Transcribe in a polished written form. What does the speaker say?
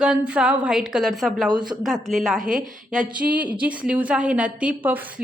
चिकनचा white कलरचा blouse घातलेला आहे. याची जी स्लीव्ज आहे ना, ती पफ.